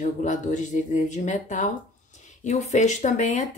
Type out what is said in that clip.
Reguladores de metal. E o fecho também é